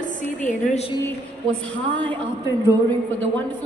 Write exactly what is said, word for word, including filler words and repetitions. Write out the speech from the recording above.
See, the energy was high up and roaring for the wonderful.